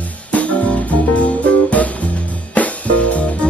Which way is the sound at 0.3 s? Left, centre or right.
Left.